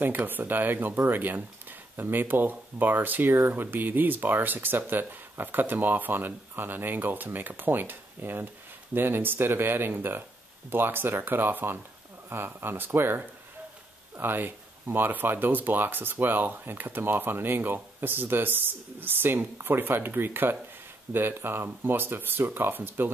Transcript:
Think of the diagonal burr again. The maple bars here would be these bars, except that I've cut them off on an angle to make a point. And then instead of adding the blocks that are cut off on a square, I modified those blocks as well and cut them off on an angle. This is the same 45-degree cut that most of Stuart Coffin's building.